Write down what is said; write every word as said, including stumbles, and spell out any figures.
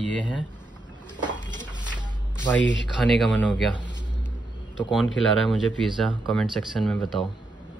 ये हैं भाई, खाने का मन हो गया। तो कौन खिला रहा है मुझे pizza, comment section में बताओ।